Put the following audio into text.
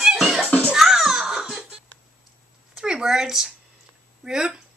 Three words. Root.